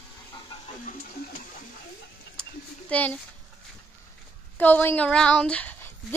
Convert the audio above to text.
Then going around.